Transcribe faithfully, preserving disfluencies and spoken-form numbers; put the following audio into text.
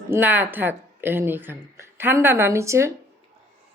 না থাক, এখানেই খান, ঠান্ডা না নিচে।